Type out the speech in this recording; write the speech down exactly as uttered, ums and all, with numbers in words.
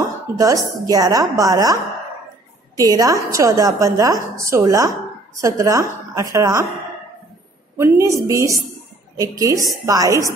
दस, ग्यारह, बारह, तेरह, चौदह, पंद्रह, सोलह, सत्रह, अठारह, उन्नीस, बीस, इक्कीस, बाईस।